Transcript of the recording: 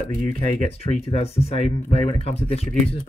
The UK gets treated as the same way when it comes to distributions.